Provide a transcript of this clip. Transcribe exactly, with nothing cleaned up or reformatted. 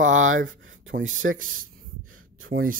Five, twenty-six, twenty.